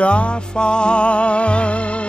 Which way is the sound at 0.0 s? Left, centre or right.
Left.